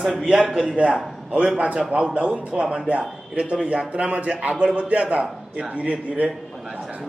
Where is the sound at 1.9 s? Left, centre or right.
Right.